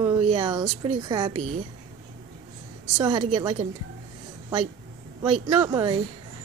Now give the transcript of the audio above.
Yeah, it was pretty crappy. So I had to get like not my.